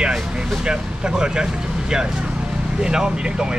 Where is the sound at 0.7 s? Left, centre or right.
Right.